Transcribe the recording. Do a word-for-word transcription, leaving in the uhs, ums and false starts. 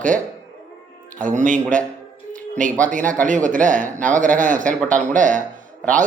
அது உண்மையும் கூட. இன்றைக்கி பார்த்தீங்கன்னா கலியுகத்தில் நவகிரகம் செயல்பட்டாலும் கூட ராகு.